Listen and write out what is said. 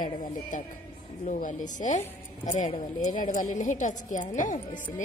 Red वाले तक, blue वाले से रेड वाले, रेड वाले नहीं टच किया है ना, इसलिए।